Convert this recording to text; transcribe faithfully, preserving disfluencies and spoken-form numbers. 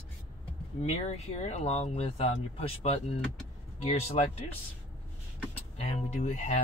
Mirror here, along with um, your push button gear selectors. And we do have